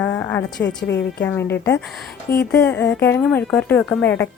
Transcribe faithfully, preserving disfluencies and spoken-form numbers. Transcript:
അടച്ചു വെച്ച് വേവിക്കാൻ വേണ്ടിയിട്ട്. ഇത് കിഴങ്ങ് മെഴുക്കുവരട്ടി വെക്കുമ്പോൾ ഇടയ്ക്ക്.